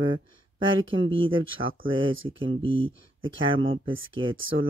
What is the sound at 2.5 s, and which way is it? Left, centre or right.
Speech, right.